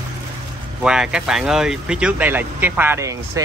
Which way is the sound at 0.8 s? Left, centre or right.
Centre.